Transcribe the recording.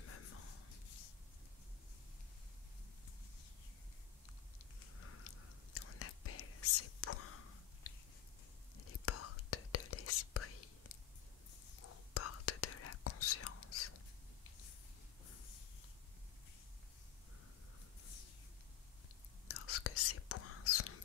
On appelle ces points les portes de l'esprit, portes de la conscience. Lorsque ces points sont